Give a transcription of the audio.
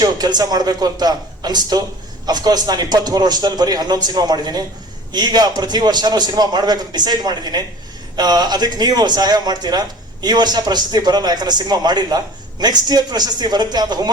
ಕೆಲಸ ಮಾಡಬೇಕು ಅಂತ ಅನಿಸ್ತು. ಅಫ್ಕೋರ್ಸ್ ನಾನು 23 ವರ್ಷದಲ್ಲಿ ಬರೀ 11 ಸಿನಿಮಾ ಮಾಡಿದ್ದೀನಿ. ಈಗ ಪ್ರತಿ ವರ್ಷನೂ ಸಿನಿಮಾ ಮಾಡ್ಬೇಕಂತ ಡಿಸೈಡ್ ಮಾಡಿದ್ದೀನಿ. ಅದಕ್ಕೆ ನೀವು ಸಹಾಯ ಮಾಡ್ತೀರಾ? ಈ ವರ್ಷ ಪ್ರಶಸ್ತಿ ಬರಲ್ಲ, ಯಾಕಂದ್ರೆ ಸಿನಿಮಾ ಮಾಡಿಲ್ಲ. ನೆಕ್ಸ್ಟ್ ಇಯರ್ ಪ್ರಶಸ್ತಿ ಬರುತ್ತೆ ಅಂತ.